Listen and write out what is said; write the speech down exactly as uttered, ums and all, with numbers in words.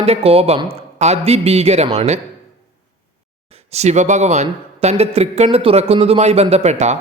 കോപം അതിഭീകരമാണ്. ശിവഭഗവാൻ തന്റെ തൃക്കണ്ണ് തുറക്കുന്നതുമായി ബന്ധപ്പെട്ട.